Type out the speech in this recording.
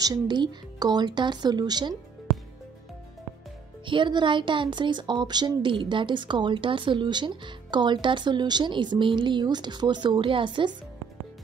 Option D, coal tar solution. Here the right answer is option D, that is coal tar solution. Coal tar solution is mainly used for psoriasis.